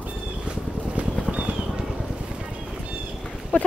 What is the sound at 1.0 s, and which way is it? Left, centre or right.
Vehicle, right.